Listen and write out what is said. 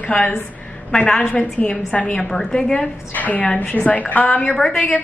Because my management team sent me a birthday gift and she's like, your birthday gift